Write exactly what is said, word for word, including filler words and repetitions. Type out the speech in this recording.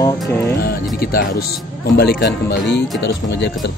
Oke. Nah, jadi kita harus membalikan kembali, kita harus mengejar ketertiban.